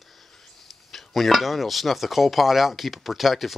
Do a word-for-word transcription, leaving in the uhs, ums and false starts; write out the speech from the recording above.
When you're done, it'll snuff the coal pot out and keep it protected from